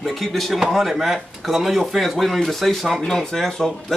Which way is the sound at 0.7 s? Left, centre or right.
Centre.